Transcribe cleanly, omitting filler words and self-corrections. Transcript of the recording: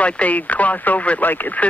Like they gloss over it like it's